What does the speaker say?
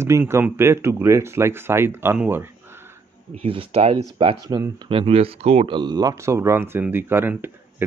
Being compared to greats like Saeed Anwar. He's a stylish batsman and who has scored lots of runs in the current